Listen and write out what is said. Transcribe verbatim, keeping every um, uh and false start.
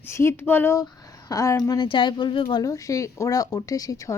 শীত বলো আর মানে যাই বলবে বলো, সেই ওরা ওঠে সেই ছ।